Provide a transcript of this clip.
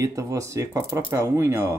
Você com a própria unha, ó.